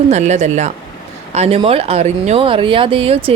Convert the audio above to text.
നല്ലതല്ല. അനുമോൾ അറിഞ്ഞോ അറിയാതെയോ.